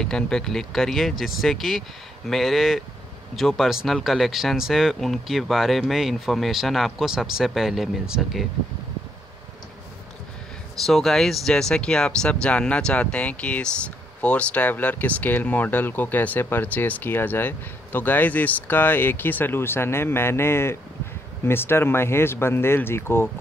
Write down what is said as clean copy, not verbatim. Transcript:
Icon पे click करिए, जिससे कि मेरे जो पर्सनल कलेक्शंस है उनके बारे में इंफॉर्मेशन आपको सबसे पहले मिल सके। सो गाइस, जैसा कि आप सब जानना चाहते हैं कि इस फोर्स ट्रैवलर के स्केल मॉडल को कैसे परचेज़ किया जाए, तो गाइस इसका एक ही सलूशन है। मैंने मिस्टर महेश बंदेल जी को